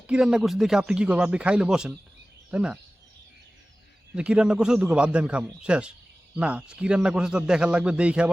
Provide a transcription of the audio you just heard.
কী রান্না করছে দেখে আপনি কী করবেন? আপনি খাইলে বসেন, তাই না? যে কী রান্না করছে দুটো ভাত দিয়ে আমি খামো, শেষ। না, কী রান্না করছে তার দেখার লাগবে, দেখে আবার।